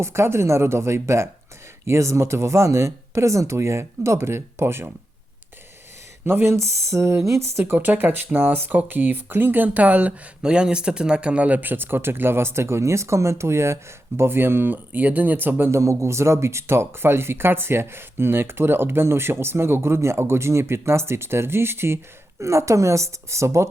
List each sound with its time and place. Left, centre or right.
0.0 s speech: right
6.2 s speech: right
9.6 s speech: right
15.7 s speech: right
22.4 s speech: right